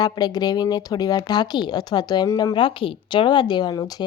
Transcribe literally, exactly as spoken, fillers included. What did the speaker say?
આપણે ગ્રેવીને થોડીવાર ઢાંકી અથવા તો એમનેમ રાખી ચડવા દેવાનું છે.